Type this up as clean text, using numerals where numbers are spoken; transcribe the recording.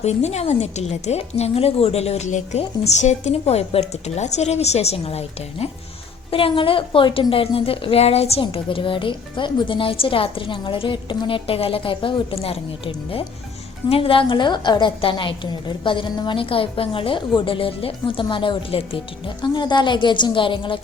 അപ്പോൾ ഇന്ന് ഞാൻ വന്നിട്ടുള്ളത് ഞങ്ങൾ ഗൂഡല്ലൂരിലേക്ക് നിശ്ചയത്തിന് പോയപ്പോൾ എടുത്തിട്ടുള്ള ചെറിയ വിശേഷങ്ങളായിട്ടാണ്. അപ്പോൾ ഞങ്ങൾ പോയിട്ടുണ്ടായിരുന്നത് വ്യാഴാഴ്ച ഉണ്ടോ പരിപാടി. അപ്പോൾ ബുധനാഴ്ച രാത്രി ഞങ്ങളൊരു 8 മണി 8:15 ആയപ്പോൾ വീട്ടിൽ നിന്ന് ഇറങ്ങിയിട്ടുണ്ട്. അങ്ങനെ ഇതാ ഞങ്ങൾ അവിടെ എത്താനായിട്ടുണ്ട്. ഒരു 11 മണിക്കായപ്പോൾ ഞങ്ങൾ ഗൂഡല്ലൂരിൽ മുത്തമ്മാന്റെ വീട്ടിലെത്തിയിട്ടുണ്ട്. അങ്ങനെ ഇതാ ലഗേജും കാര്യങ്ങളൊക്കെ.